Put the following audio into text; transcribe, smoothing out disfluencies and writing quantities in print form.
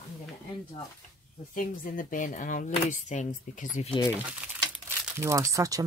I'm going to end up with things in the bin and I'll lose things because of you. You are such a